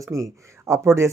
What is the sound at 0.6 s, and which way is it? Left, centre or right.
Speech, right.